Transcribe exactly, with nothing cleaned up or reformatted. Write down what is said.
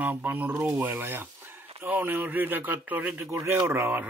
On pannut ruuella ja no ne on syytä katsoa sitten, kun seuraava.